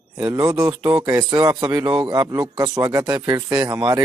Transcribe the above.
Hello दोस्तों, कैसे हो आप सभी लोग। आप लोग का स्वागत है फिर से हमारे।